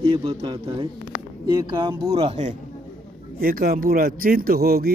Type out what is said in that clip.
ये बताता है ये काम बुरा है, ये काम बुरा, चिंत होगी।